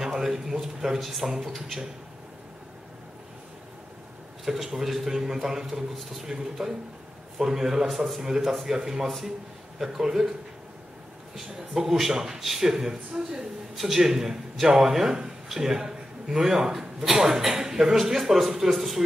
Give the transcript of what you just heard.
Ale i móc poprawić samopoczucie. Chce ktoś powiedzieć o treningu mentalnym, kto stosuje go tutaj? W formie relaksacji, medytacji, afirmacji? Jakkolwiek? Bogusia, świetnie. Codziennie. Codziennie. Działa, nie? Czy nie? No jak? Dokładnie. Ja wiem, że tu jest parę osób, które stosują.